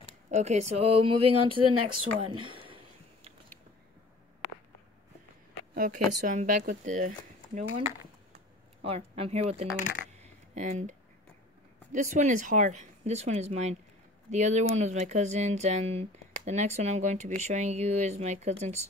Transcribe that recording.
Okay, so moving on to the next one. Okay, so I'm back with the new one. Or, I'm here with the new one. And this one is hard. This one is mine. The other one was my cousin's, and the next one I'm going to be showing you is my cousin's.